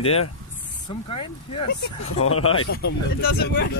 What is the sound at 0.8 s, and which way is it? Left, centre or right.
Speech, centre.